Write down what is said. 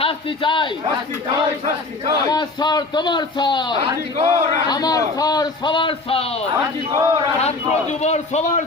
শাস্তি চাই। শাস্তি চাই, শাস্তি চাই। আমার স্বর তোমার স্বর, আমার স্বর সবার স্বর, ছাত্র যুবর সবার।